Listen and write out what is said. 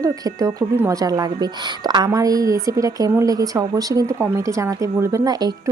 খেতেও খুবই মজার লাগবে। তো আমার এই রেসিপিটা কেমন লেগেছে অবশ্যই কিন্তু কমেন্টে জানাতে ভুলবেন না। একটু।